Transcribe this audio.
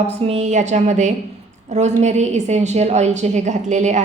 मी याच्यामध्ये rosemary essential ऑइलचे हे घातलेले.